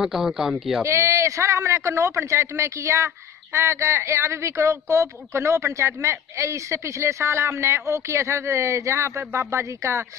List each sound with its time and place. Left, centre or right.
0.0 s speech: centre
0.8 s a man's voice: right
5.3 s a man's voice: right